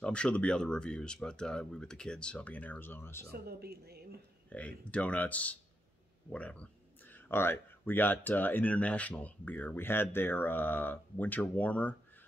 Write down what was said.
I'm sure there'll be other reviews, but we with the kids, I'll be in Arizona. So they'll be lame. Hey, donuts, whatever. All right, we got an international beer. We had their winter warmer.